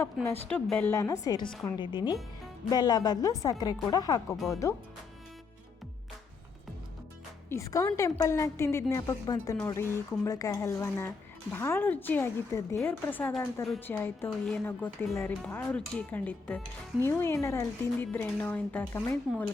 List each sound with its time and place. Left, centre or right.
0.4 s a woman's voice: centre
7.5 s a woman's voice: centre